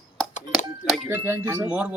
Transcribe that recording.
Thank you. Thank you sir. More.